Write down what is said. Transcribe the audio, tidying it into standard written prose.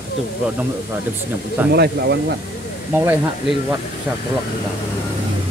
Tu ba dom ka dem sniang kumta. Mawlai phi la wan wad? Mawlai ha leit wad sha paralok kumta.